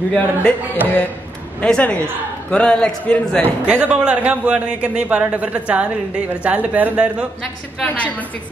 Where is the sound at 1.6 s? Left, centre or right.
Centre.